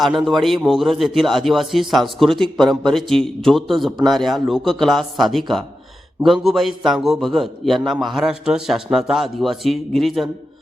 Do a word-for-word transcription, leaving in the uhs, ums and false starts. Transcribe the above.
आनंदवाडी मोगरज येथील आदिवासी सांस्कृतिक परंपरेची ज्योत जपणाऱ्या लोककला साधिका गंगूबाई चांगो भगत यांना महाराष्ट्र शासनाचा आदिवासी गिरिजन.